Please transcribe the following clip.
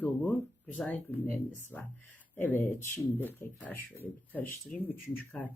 Dolu güzel günleriniz var. Evet, şimdi tekrar şöyle bir karıştırayım. Üçüncü kart.